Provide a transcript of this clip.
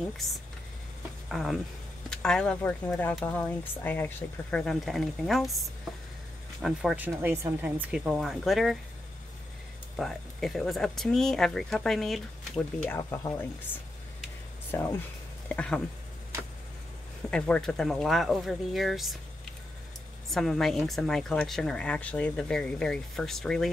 Inks. I love working with alcohol inks. I actually prefer them to anything else. Unfortunately, sometimes people want glitter, but if it was up to me, every cup I made would be alcohol inks. So, I've worked with them a lot over the years. Some of my inks in my collection are actually the very, very first release.